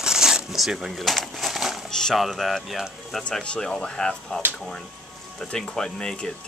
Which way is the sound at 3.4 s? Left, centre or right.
Centre.